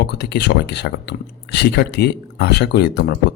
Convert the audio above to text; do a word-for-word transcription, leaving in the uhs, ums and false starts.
পক্ষ থেকে সবাইকে স্বাগতম। শিক্ষার্থী, আশা করি তোমরা।